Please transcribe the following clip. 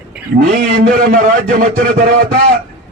మీ ఇందిరమ్మ రాజ్యం వచ్చిన తర్వాత.